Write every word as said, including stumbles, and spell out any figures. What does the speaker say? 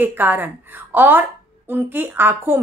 के कारण और उनकी आंखों।